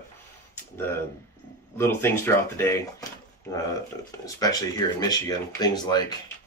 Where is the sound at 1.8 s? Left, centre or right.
Centre.